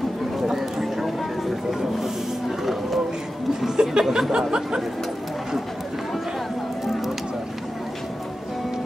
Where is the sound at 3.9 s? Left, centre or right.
Right.